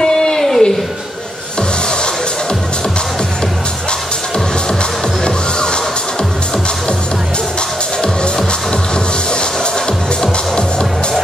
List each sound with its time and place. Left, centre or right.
0.0 s a sound: left
5.2 s music: left
10.2 s music: left